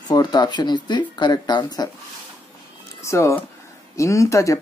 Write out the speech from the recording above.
Fourth option is the correct answer. So ఇంత.